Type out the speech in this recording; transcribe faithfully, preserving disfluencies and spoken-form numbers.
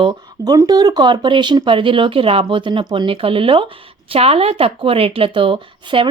Guntur corporation పరిధిలోకి రాబోతున్న పొన్నెకల్లులో చాలా తక్కువ రేట్లతో సెవెన్.